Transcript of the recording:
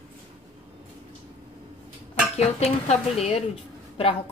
Aqui eu tenho um tabuleiro para